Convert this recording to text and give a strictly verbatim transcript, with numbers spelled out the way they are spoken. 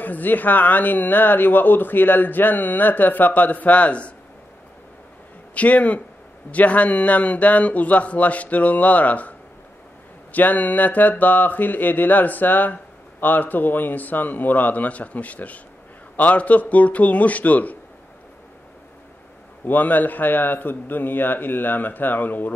Zuhziha anin nari və udxiləl cənnətə fəqad faz. Kim cəhənnəmdən uzaqlaşdırılaraq cənnətə daxil edilərsə, artıq o insan muradına çatmışdır. Artıq qurtulmuşdur. Və məl həyatud dünya illə məta'ul.